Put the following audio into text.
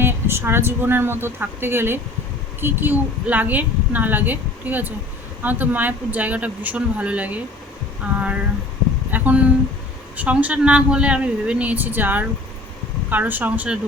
সারা জীবনের মতো থাকতে গেলে কী কী লাগে না লাগে, ঠিক আছে। আমার তো মায়াপুর জায়গাটা ভীষণ ভালো লাগে। আর এখন সংসার না হলে আমি ভেবে নিয়েছি যে আর কারোর সংসারে।